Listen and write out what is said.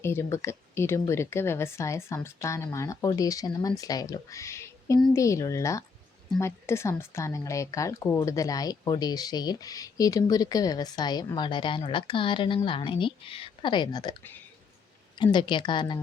ഇരുമ്പുരുക്ക് വ്യവസായ സംസ്ഥാനമാണ് ഒഡീഷ എന്ന് മനസ്സിലായല്ലോ. ഇന്ത്യയിലുള്ള മറ്റ് സംസ്ഥാനങ്ങളേക്കാൾ കൂടുതലായി ഒഡീഷയിൽ ഇരുമ്പുരുക്ക് വ്യവസായം വളരാനുള്ള കാരണങ്ങളാണ് ഇനി പറയുന്നത്. എന്തൊക്കെയാണ് കാരണങ്ങൾ?